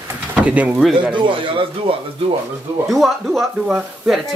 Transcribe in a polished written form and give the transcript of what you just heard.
Okay, then we really got to do it, y'all. Let's do it. Let's do it. Let's do it. Do what? Do what? Do what? We had to.